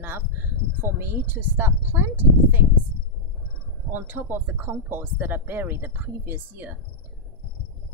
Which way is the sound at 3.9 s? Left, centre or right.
Right.